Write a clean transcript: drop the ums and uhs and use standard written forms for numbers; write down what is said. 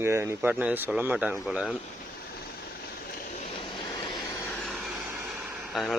இங்கே நிப்பாட்டினா எதுவும் சொல்ல மாட்டாங்க போல். அதனால்.